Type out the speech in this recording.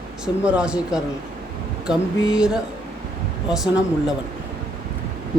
சிம்ம ராசிக்காரன் கம்பீர வசனம் உள்ளவன்.